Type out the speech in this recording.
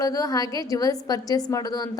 ಹಾಗೆ jewels purchase ಮಾಡೋದು ಅಂತ.